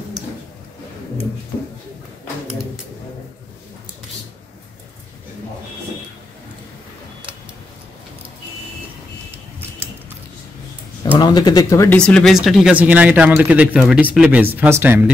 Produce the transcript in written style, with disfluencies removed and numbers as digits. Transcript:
এখন আমাদেরকে দেখতে হবে ডিসপ্লে পেজটা ঠিক আছে কিনা, এটা আমাদেরকে দেখতে হবে। Display page first time.